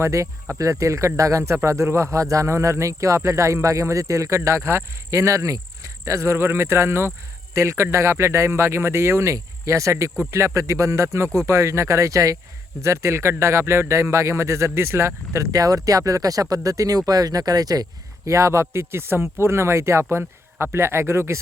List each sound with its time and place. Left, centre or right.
0.0 s speech: right
18.3 s speech: right